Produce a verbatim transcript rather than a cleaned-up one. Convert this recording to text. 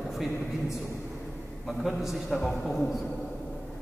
Prophet beginnt so. Man könnte sich darauf berufen.